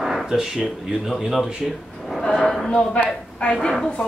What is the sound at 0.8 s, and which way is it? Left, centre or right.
A man's voice, centre.